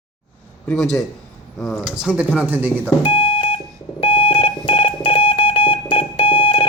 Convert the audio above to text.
그리고 이제 상대편한테 넘긴다.